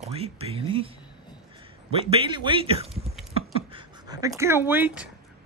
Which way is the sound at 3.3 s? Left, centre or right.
Centre.